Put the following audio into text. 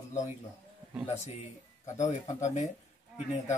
Long-iklo. Lasi kadokave aphan tame pini dak.